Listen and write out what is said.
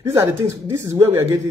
These are the things, this is where we are getting.